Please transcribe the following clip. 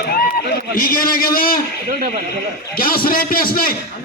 ಈಗೇನಾಗ್ಯದ? Gas rate ಎಷ್ಟೈತಿ?